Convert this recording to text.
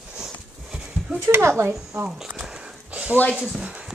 Who turned that light? Oh. The light just.